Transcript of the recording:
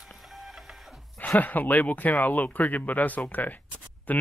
Label came out a little crooked, but that's okay. The